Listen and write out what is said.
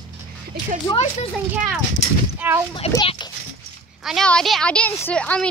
Because yours doesn't count. Ow, my back. I know, I didn't. I mean.